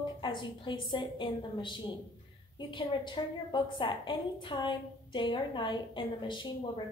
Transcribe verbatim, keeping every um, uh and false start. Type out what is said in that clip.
As you place it in the machine. You can return your books at any time, day or night, and the machine will